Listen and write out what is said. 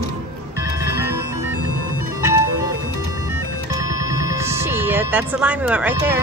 Shit, that's the line we went right there.